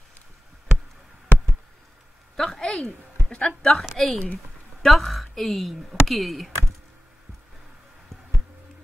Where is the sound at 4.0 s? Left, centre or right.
Centre.